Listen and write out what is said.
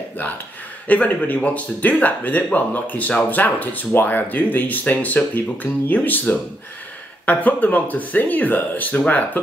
That. If anybody wants to do that with it, well, knock yourselves out. It's why I do these things, so people can use them. I put them onto Thingiverse. The way I put